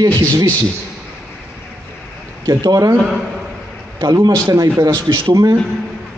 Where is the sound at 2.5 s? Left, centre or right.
Right.